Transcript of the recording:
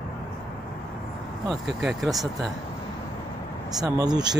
Вот какая красота. Самый лучший.